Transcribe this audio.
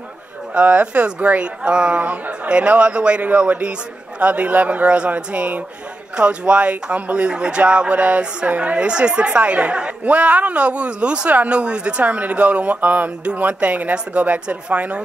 It feels great. And no other way to go with these other 11 girls on the team. Coach White, unbelievable job with us, and it's just exciting. Well, I don't know if we was looser. I knew we was determined to go to do one thing, and that's to go back to the finals.